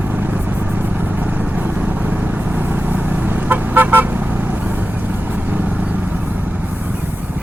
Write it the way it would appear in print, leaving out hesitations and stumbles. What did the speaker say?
(no speech)